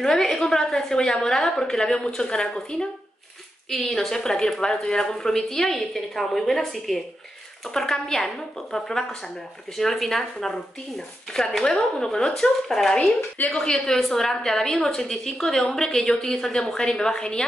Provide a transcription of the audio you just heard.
9. He comprado esta de cebolla morada porque la veo mucho en Canal Cocina. Y no sé, pues la quiero probar. El otro día la compró mi tía y decía que estaba muy buena, así que pues por cambiar, ¿no? Por probar cosas nuevas, porque si no al final es una rutina. Flan de huevo, 1,8 para David. Le he cogido este desodorante a David, 1,85 de hombre, que yo utilizo el de mujer y me va genial.